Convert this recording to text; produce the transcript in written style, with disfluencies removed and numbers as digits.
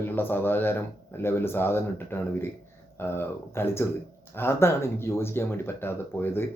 സദാചാരം ലെവലിൽ സാധനം ഇട്ടിട്ടാണ് ഇവർ കളിച്ചത്. അതാണ് എനിക്ക് യോജിക്കാൻ വേണ്ടി പറ്റാതെ പോയത്.